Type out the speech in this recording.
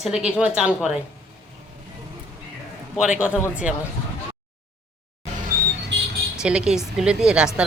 ছেলেকে এই সময় চান করাই, পরে কথা বলছি আবার। ছেলেকে স্কুলে দিয়ে রাস্তার।